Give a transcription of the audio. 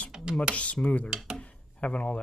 much smoother having all that.